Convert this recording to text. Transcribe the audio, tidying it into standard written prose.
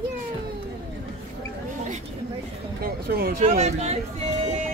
Ṣé wọn rí?